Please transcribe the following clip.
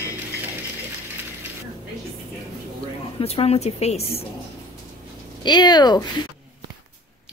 What's wrong with your face? Ew!